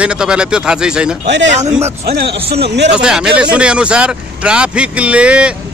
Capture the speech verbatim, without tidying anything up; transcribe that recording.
छैन तपाईँहरूलाई त्यो थाहा चाहिँ छैन? होइन होइन सुन्नु, मेरो जस्तै हामीले सुने अनुसार ट्राफिकले।